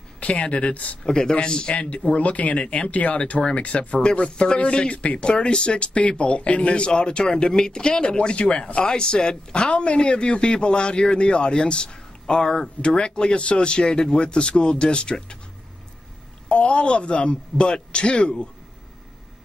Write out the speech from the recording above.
Candidates. Okay, and we're looking at an empty auditorium except for there were 36 people. 36 people in this auditorium to meet the candidates. And what did you ask? I said, how many of you people out here in the audience are directly associated with the school district? All of them but two.